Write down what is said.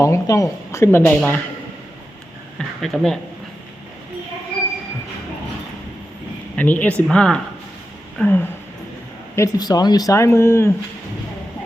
ต้องขึ้นบันไดมา อ่ะไปกับแม่ อันนี้ S15 S12 อยู่ซ้ายมือ